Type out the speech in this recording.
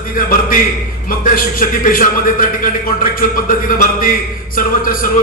भरती, मग त्या शिक्षकी पेशामध्ये त्या ठिकाणी कॉन्ट्रॅक्च्युअल पद्धतीने भरती, सर्वच्या सर्व.